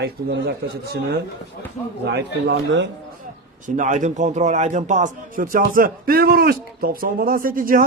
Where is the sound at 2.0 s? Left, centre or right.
Right.